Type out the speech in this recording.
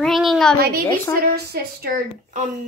Hanging up my babysitter's sister.